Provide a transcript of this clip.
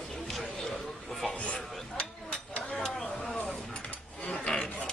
We'll fall apart a bit.